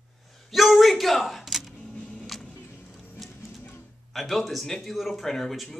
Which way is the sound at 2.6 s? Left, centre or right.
Left.